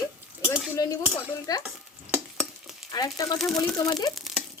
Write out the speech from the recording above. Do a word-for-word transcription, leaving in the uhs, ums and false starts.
এবার তুলে নিব পটলটা। আর একটা কথা বলি তোমাদের।